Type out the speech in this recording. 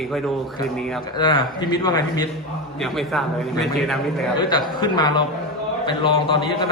ค่อยดูคืนนี้ครับ พี่มิตรว่าไงพี่มิตร ยังไม่ทราบเลยยังไม่เจอนามิตรเลยครับ เฮ้ยแต่ขึ้นมาเราเป็นรองตอนนี้ก็